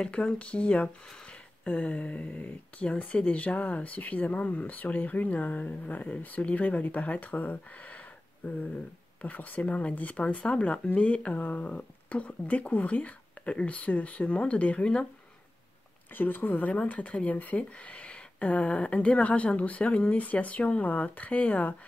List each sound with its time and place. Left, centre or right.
0.1 s speech: left
9.2 s speech: left
11.3 s speech: left
16.2 s speech: left